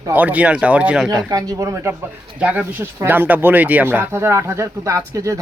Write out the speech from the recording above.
অরিজিনালটা। কাঞ্জিবরম, এটা জায়গা বিশেষ price। দামটা বলেই দিই আমরা। 7,000 8,000, কিন্তু আজকে যে।